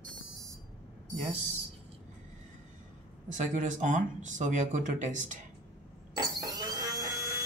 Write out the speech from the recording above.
Yes, the circuit is on, so we are good to test.